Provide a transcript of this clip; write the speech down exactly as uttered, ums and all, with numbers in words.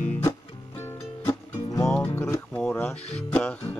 В мокрых мурашках.